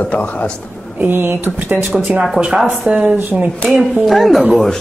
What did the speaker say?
Tal rasta. E tu pretendes continuar com as rastas muito tempo? Ainda gosto.